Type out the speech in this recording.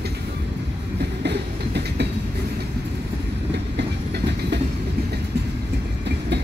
(no speech)